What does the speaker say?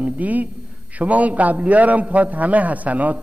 می‌دی، شما اون قبلی هم پات همه حسنات.